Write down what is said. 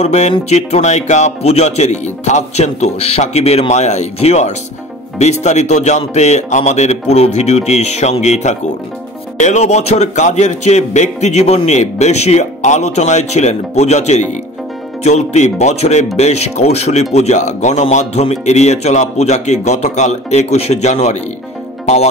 করবেন চিত্রনায়িকা পূজা চেরি, থাকছেন তো সাকিবের মায়ায়। ভিউয়ার্স, বিস্তারিত জানতে আমাদের পুরো ভিডিওটির সঙ্গেই থাকুন। এলো বছর কাজের চেয়ে ব্যক্তি জীবন নিয়ে বেশি আলোচনায় ছিলেন পূজা চেরি। চলতি বছরে বেশ কৌশলী পূজা, গণমাধ্যম এড়িয়ে চলা পূজাকে গতকাল 21শে জানুয়ারি পাওয়া।